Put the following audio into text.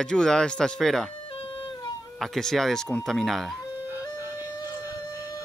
Ayuda a esta esfera a que sea descontaminada.